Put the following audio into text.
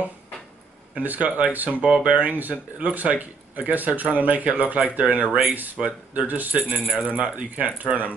And it's got like some ball bearings, and it looks like, I guess they're trying to make it look like they're in a race, but they're just sitting in there. They're not, you can't turn them.